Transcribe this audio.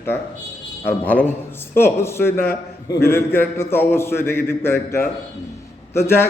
আর ভালো মানুষ তো অবশ্যই না, ভিলেন ক্যারেক্টার তো অবশ্যই নেগেটিভ ক্যারেক্টার। তো যাই।